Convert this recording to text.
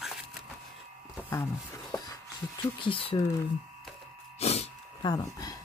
Pardon. C'est tout qui se... Pardon.